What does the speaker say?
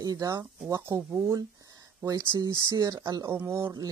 وقبول وتيسير الأمور.